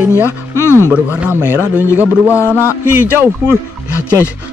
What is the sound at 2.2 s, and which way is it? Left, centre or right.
Speech, left.